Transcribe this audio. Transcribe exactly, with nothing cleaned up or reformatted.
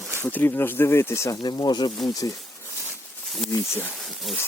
Потрібно ж дивитися, не може бути. Дивіться, ось.